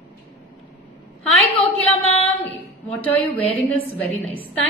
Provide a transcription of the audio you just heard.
Hi Kokila ma'am, what are you wearing is very nice.